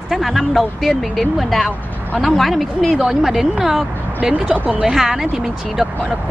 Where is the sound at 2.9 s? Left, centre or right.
Centre.